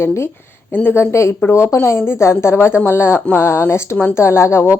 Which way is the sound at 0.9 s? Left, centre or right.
Left.